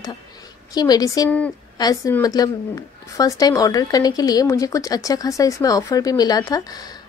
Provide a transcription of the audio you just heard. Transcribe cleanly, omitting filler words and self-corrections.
था। ये medicine as मतलब first time order करने के लिए मुझे कुछ अच्छा खासा इसमें ऑफ़र भी मिला था।